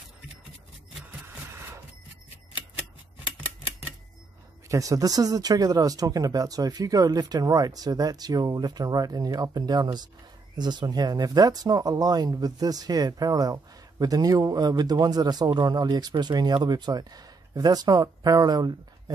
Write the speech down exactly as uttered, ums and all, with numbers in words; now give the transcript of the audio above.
Okay, so this is the trigger that I was talking about. So if you go left and right, so that's your left and right, and your up and down is, is this one here. And if that's not aligned with this here, parallel, with the new, uh, with the ones that are sold on AliExpress or any other website, if that's not parallel